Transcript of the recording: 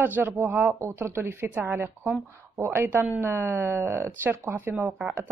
تجربوها وتردوا لي في تعاليقكم، وأيضا تشاركوها في مواقع.